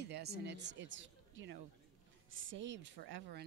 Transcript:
This, and it's saved forever.